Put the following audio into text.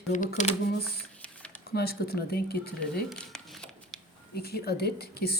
Roba kalıbımız kumaş katına denk getirerek 2 adet kesiyoruz.